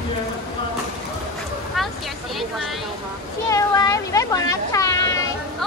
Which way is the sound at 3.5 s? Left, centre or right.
Centre.